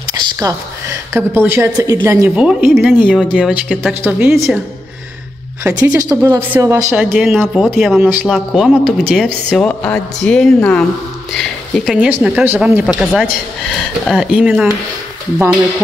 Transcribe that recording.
Шкаф. Как бы получается и для него, и для нее, девочки. Так что, видите, хотите, чтобы было все ваше отдельно? Вот я вам нашла комнату, где все отдельно. И, конечно, как же вам не показать именно ванную комнату.